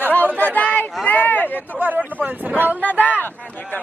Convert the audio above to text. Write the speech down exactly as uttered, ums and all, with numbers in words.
राहुल दादा, इकडे. राहुल दादा.